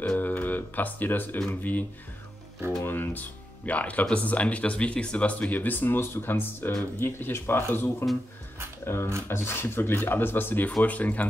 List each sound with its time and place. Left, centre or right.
0.2 s music: left
1.5 s speech: left
5.9 s speech: left
8.8 s speech: left